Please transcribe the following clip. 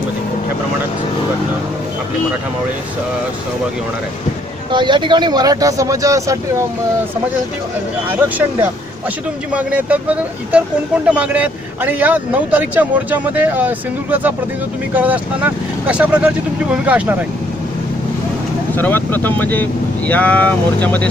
मध्ये मोठ्या प्रमाणात सिंधुदुर्गातनं आपले मराठा मावळे सहभागी होणार आहेत. या ठिकाणी मराठा समाजासाठी आरक्षण द्या अशी तुमची मागणी आहे, त्याचबरोबर इतर कोणकोणत्या मागण्या आहेत आणि या 9 तारीखच्या मोर्चामध्ये सिंधुदुर्गाचा प्रतिनिधित्व तुम्ही करत असताना कशा प्रकारची तुमची भूमिका असणार आहे? सर्वात प्रथम म्हणजे या मोर्चामध्ये.